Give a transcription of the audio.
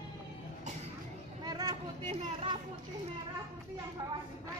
Merah putih, merah putih, merah putih yang bawah juga.